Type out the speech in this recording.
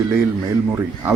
ജില്ലയിൽ മേൽമുറി.